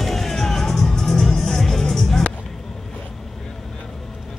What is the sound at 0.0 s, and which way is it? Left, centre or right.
Music, centre.